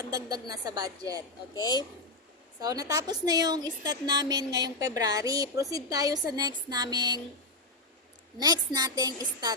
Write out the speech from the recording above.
Dagdag na sa budget. Okay? So, natapos na yung stat namin ngayong February. Proceed tayo sa next nating stat.